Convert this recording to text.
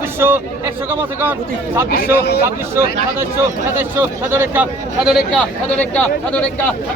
2600, 100 কম আছে কন। 2600, 2600, 2700, 2700, 7 টাকা, 7 টাকা, 7 টাকা, 7 টাকা।